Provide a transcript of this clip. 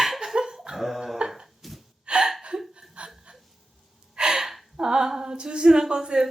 아, 아, 조신한 컨셉.